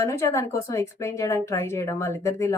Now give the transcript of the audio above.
తనుజ దానికోసం ఎక్స్ప్లెయిన్ చేయడానికి ట్రై చేయడం, వాళ్ళిద్దరిది.